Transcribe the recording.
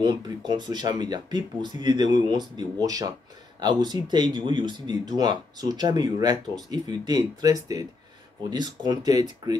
Wan bring come social media, people still dey there wey wan still dey watch am. I go still tell you the way you still dey do am. So try make you write us if you dey interested for this content creation.